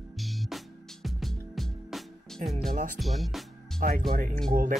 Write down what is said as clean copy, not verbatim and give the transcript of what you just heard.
And the last one, I got it in gold.